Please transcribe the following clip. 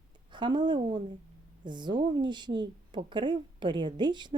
Хамелеони. Зовнішній покрив періодично.